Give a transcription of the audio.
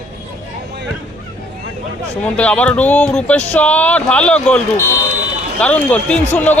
সুমন থেকে আবারও রূপ, রূপের শট, ভালো গোল রূপ, দারুণ গোল, 3-0।